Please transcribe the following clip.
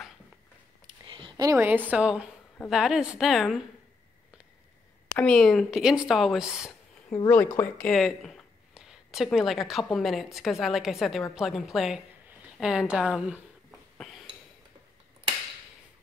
Anyway, so that is them. I mean, the install was really quick. It took me like a couple minutes because like I said, they were plug and play. And